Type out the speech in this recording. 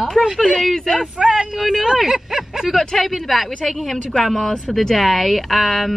Proper losers. No friends. I know. So we've got Toby in the back. We're taking him to Grandma's for the day.